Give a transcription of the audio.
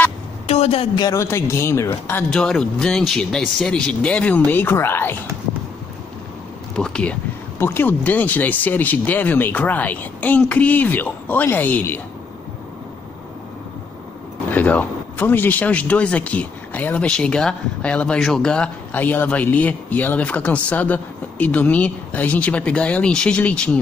Toda garota gamer adora o Dante das séries de Devil May Cry. Por quê? Porque o Dante das séries de Devil May Cry é incrível. Olha ele. Legal. Vamos deixar os dois aqui. Aí ela vai chegar, aí ela vai jogar, aí ela vai ler e ela vai ficar cansada e dormir. Aí a gente vai pegar ela e encher de leitinho.